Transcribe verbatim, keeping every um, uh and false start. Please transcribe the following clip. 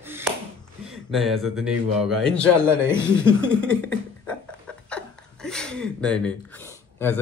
नहीं, ऐसा तो नहीं हुआ होगा इंशाल्लाह, नहीं। नहीं नहीं ऐसा।